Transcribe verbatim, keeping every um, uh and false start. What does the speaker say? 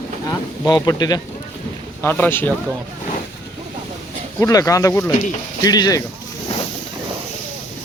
भावपट्टी द्या. अठराशे एक्कावन्न. कुठला कांदा? कुठला? टिडीचा आहे का?